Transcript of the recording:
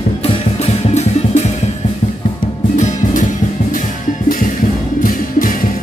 (no speech)